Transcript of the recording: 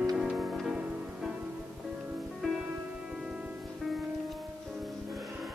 (no speech)